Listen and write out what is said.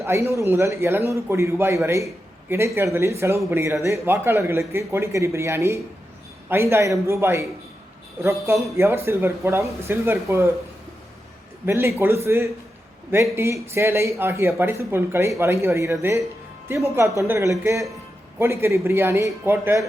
500 முதல் 700 கோடி ரூபாய் வரை இடைத்தேர்தலில் செலவு பண்ணுகிறது. வாக்காளர்களுக்கு கோழிக்கறி பிரியாணி, 5000 ரூபாய் ரொக்கம், எவர் சில்வர் குடம், சில்வர் வெள்ளி கொலுசு, வேட்டி, சேலை ஆகிய பரிசுப் பொருட்களை வழங்கி வருகிறது. திமுக தொண்டர்களுக்கு கோழிக்கறி பிரியாணி, குவார்ட்டர்.